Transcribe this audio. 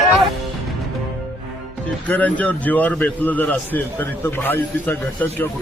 शेतकऱ्यांच्यावर जीवावर बेतलं जर असेल तर इथं महायुतीचा घटक किंवा.